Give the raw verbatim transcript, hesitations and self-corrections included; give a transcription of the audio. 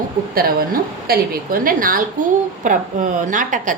ಉತ್ತರವನ್ನು ಕಲಿಬೇಕು. ಅಂದರೆ ನಾಲ್ಕು ಪ್ರ ನಾಟಕ.